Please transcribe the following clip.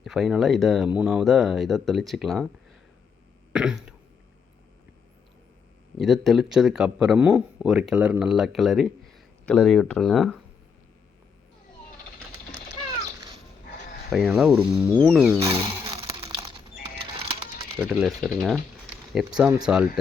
ஃபைனலாக இதை மூணாவதாக இதை தெளிச்சுக்கலாம். இதை தெளித்ததுக்கு அப்புறமும் ஒரு கிளறு நல்லா கிளறி கிளறி விட்டுருங்க. ஃபைனலாக ஒரு 3 ஃபெர்டிலைசருங்க. Epsom salt.